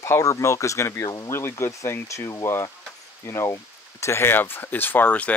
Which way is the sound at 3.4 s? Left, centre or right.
Left.